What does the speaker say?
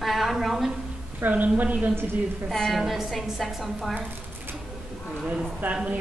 I'm Ronan. Ronan, what are you going to do for us today? I'm going to sing Sex on Fire. Very good. Is that one of